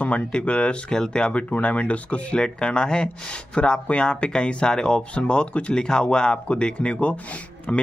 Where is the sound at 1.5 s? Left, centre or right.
Left.